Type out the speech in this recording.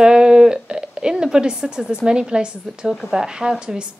So in the Buddhist suttas, there's many places that talk about how to